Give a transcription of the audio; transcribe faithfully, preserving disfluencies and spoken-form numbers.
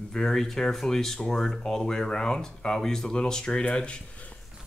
Very carefully scored all the way around. Uh, we used a little straight edge.